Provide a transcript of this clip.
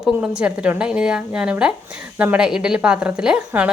ഉപ്പും കൂടെ ചേർത്തിട്ടുണ്ട്. ഇനി ഞാനിവിടെ നമ്മുടെ ഇഡ്ഡലി പാത്രത്തിൽ ആണ്.